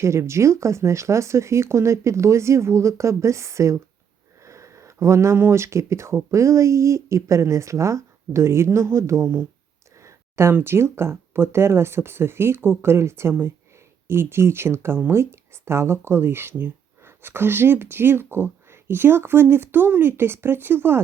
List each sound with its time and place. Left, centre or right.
0.0 s speech: right